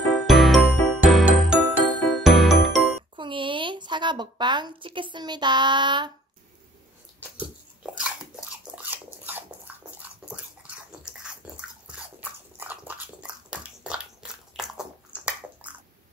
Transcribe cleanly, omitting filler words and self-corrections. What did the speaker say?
콩이 사과 먹방 찍겠습니다.